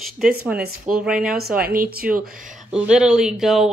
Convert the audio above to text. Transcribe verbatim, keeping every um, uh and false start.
This one is full right now, so I need to literally go.